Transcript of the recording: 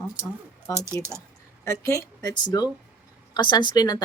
Oh, diba? Okay, let's go. Ka-sunscreen lang.